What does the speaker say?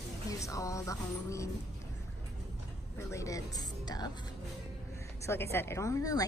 Here's all the Halloween related stuff. So like I said, I don't really like